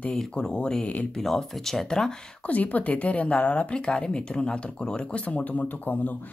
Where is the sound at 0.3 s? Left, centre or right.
Centre.